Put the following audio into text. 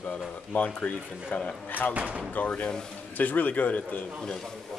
About Moncrieffe and kind of how you can guard him. So he's really good at the, you know,